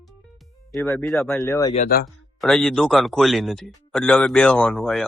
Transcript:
એ ભાઈ બીજા ભાઈ લેવા ગયા હતા, પણ હજી દુકાન ખોલી નથી, એટલે હવે બેહવાનું આયા.